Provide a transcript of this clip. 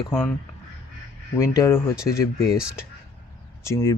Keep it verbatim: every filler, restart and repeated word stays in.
এখন উইন্টারে হচ্ছে যে বেস্ট চিংড়ির।